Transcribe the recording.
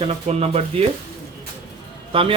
Phone number দিয়ে। তো আমি।